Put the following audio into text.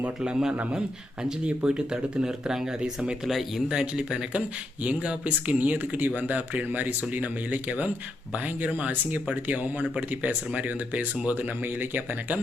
மட்டும் இல்லாமல் நம்ம அஞ்சலியை போயிட்டு தடுத்து நிறுத்துறாங்க. அதே சமயத்தில் இந்த அஞ்சலி பையனுக்கு எங்கள் ஆஃபீஸ்க்கு நீ எதுக்குடி வந்த அப்படின்னு மாதிரி சொல்லி நம்ம இலக்கியாவை பயங்கரமாக அசிங்கப்படுத்தி அவமானப்படுத்தி பேசுகிற மாதிரி வந்து பேசும்போது நம்ம இலக்கியா பையனுக்கு.